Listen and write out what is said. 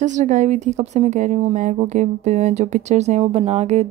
लगाई हुई थी, कब से मैं कह रही हूँ उमैर को कि जो पिक्चर्स हैं वो बना के।